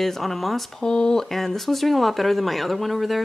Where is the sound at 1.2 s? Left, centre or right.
Centre.